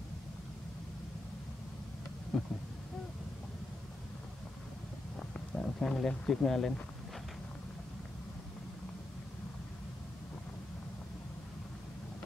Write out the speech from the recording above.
Chụp nga lên.